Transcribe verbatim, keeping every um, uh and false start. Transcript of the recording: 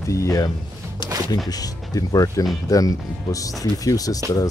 The, um, the blinkers didn't work, and then it was three fuses that I